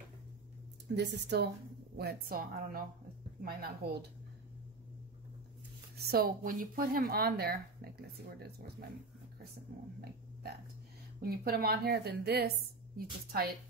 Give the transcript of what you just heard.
This is still wet, so I don't know, it might not hold. So when you put him on there, like, let's see where it is, where's my crescent moon, like that. When you put him on here, then this, you just tie it.